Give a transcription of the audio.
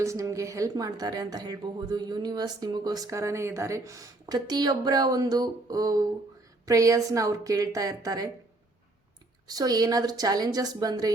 ನಿಮಗೆ ಹೆಲ್ಪ್ ಮಾಡ್ತಾರೆ ಅಂತ ಹೇಳಬಹುದು. ಯೂನಿವರ್ಸ್ ನಿಮಗೋಸ್ಕರನೇ ಇದ್ದಾರೆ. ಪ್ರತಿಯೊಬ್ಬರ ಒಂದು ಪ್ರೇಯರ್ಸ್ನ ಅವ್ರು ಕೇಳ್ತಾ ಇರ್ತಾರೆ. ಸೊ ಏನಾದರೂ ಚಾಲೆಂಜಸ್ ಬಂದರೆ.